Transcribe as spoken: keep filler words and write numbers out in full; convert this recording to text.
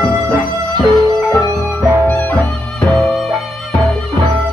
(no speech)